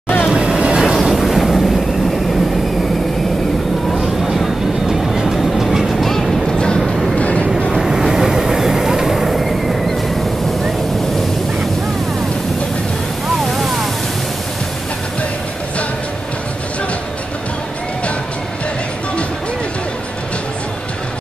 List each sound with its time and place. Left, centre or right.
0.3 s vehicle: right
1.1 s vehicle: centre
5.2 s vehicle: centre
6.0 s vehicle: centre
6.8 s vehicle: centre
7.2 s vehicle: left
7.7 s vehicle: centre
13.5 s waves: centre